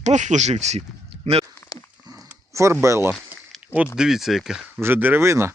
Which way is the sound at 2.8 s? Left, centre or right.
Right.